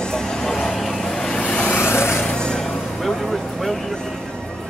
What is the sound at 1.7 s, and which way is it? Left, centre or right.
Vehicle, left.